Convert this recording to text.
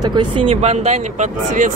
Такой синий бандане под цвет.